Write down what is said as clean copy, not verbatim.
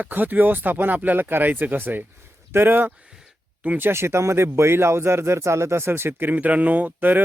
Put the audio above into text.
खत व्यवस्थापन आपल्याला करायचं कसं आहे, तर तुमच्या शेतामध्ये बैल अवजार जर चालत असेल शेतकरी मित्रांनो, तर